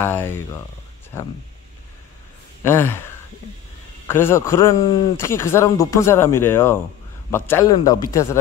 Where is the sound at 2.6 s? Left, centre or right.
Centre.